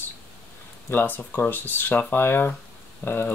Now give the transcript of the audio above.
Glass, of course, is sapphire.